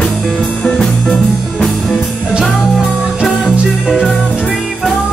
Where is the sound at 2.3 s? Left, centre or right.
Centre.